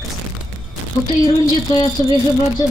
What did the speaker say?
Po tej rundzie to ja sobie chyba.